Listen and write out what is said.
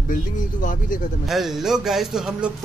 Building ही तो वहाँ भी देखा था मैं। हेलो गाइस, तो हम लोग।